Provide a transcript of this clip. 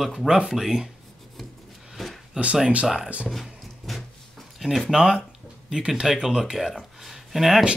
Look roughly the same size. And if not, you can take a look at them. And actually,